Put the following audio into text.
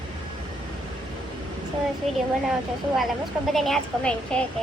સરસ વિડીયો બનાવો છો, શું હાલે? મોસ્ટ બધાની આ જ કમેન્ટ છે કે.